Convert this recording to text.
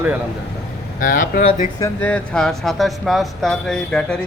আলহামদুলিল্লাহ। হ্যাঁ, আপনারা দেখছেন যে 27 মাস তার এই ব্যাটারি।